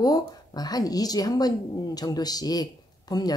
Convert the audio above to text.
한 2주에 한 번 정도씩 봄,